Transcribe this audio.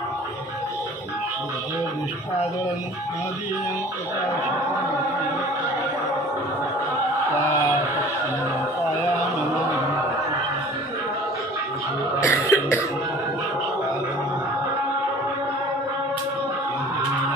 (no speech)